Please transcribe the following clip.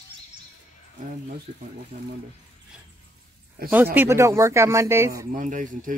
Most people ain't working on Monday. Most people don't work on Mondays? Mondays and Tuesdays.